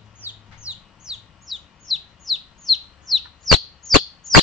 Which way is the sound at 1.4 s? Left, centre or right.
Centre.